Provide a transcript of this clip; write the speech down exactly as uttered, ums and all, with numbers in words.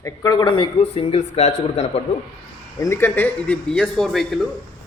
ఎక్కడ కూడా మీకు సింగిల్ స్క్రాచ్ కూడా కనపడదు. ఎందుకంటే ఇది BS four vehicle.